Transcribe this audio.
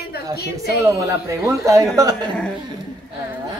Así, solo por la pregunta, digo.